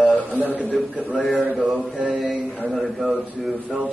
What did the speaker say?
I'm going to duplicate layer, go OK. I'm going to go to filter.